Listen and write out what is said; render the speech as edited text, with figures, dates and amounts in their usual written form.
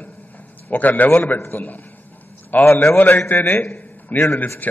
ఒక లెవెల్ పెట్టుకుందాం. ఆ లెవెల్ అయితేనే నీళ్లు లిఫ్ట్.